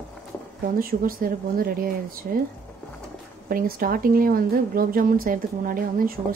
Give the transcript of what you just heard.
இப்போ வந்து sugar syrup வந்து ரெடி ஆயிடுச்சு. இப்போ நீங்கள் ஸ்டார்டிங்லேயே வந்து குலோப் ஜாமுன் செய்கிறதுக்கு முன்னாடியே வந்து சுகர்